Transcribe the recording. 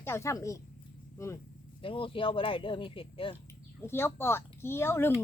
เจ้าช้ำอีก แต่งูเขียวบ่ได้เด้อมีผิดเด้อ เคี้ยวปอดเคี้ยวลืม